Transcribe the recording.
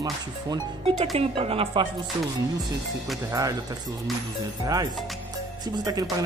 Smartphone e tá querendo pagar na faixa dos seus R$ 1.150 até seus R$ 1.200. Se você tá querendo pagar